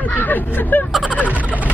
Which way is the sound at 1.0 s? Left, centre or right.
Left.